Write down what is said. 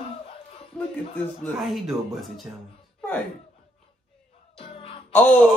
Look at this little. How he do a Bussy challenge? Right. Oh.